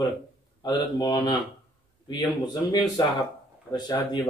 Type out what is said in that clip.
Hazrat Maulana PM Muzammil Sahab Rashadi.